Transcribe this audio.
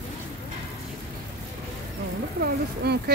Oh, look at all this.